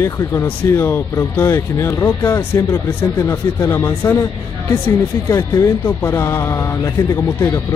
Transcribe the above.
Viejo y conocido productor de General Roca, siempre presente en la fiesta de la manzana. ¿Qué significa este evento para la gente como ustedes, los